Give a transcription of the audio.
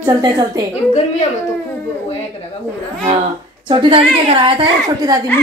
चलते चलते। गर्मियों में तो खूब वो है करेगा घूमना। हाँ, छोटी दादी के घर आया था, छोटी दादी।